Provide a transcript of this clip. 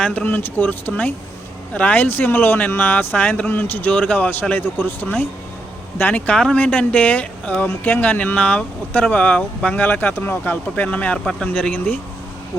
సాయంత్రం నుంచి కురుస్తున్నాయి. రాయలసీమలో నిన్న సాయంత్రం నుంచి జోరుగా వర్షాలు అయితే కురుస్తున్నాయి. దానికి కారణం ఏంటంటే ముఖ్యంగా నిన్న ఉత్తర బంగాళాఖాతంలో ఒక అల్పపీడనం ఏర్పడటం జరిగింది.